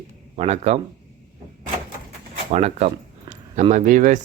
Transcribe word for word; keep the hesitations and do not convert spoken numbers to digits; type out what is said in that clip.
வணக்கம், வணக்கம். நம்ம வீவர்ஸ்.